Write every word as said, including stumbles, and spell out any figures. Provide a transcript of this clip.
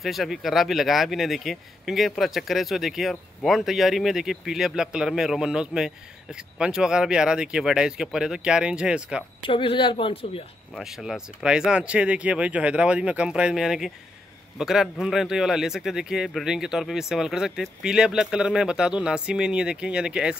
Fresh अभी कर्रा भी लगाया भी नहीं देखिए, क्योंकि पूरा चक्कर से देखिए। और बॉन्ड तैयारी में देखिए पीले ब्लैक कलर में रोमन नोज में पंच वगैरह भी आ रहा देखिए वाइट आइज के ऊपर है। तो क्या रेंज है इसका? चौबीस हज़ार पाँच सौ भैया। माशाल्लाह से प्राइस अच्छे है देखिए भाई, जो हैदराबादी में कम प्राइस में यानी कि बकरा ढूंढ रहे हैं तो ये वाला ले सकते हैं। देखिए ब्रीडिंग के तौर पे भी इस्तेमाल कर सकते हैं। पीले ब्लैक कलर में बता दूं, नासी में नहीं है देखिए, यानी कि ऐसे।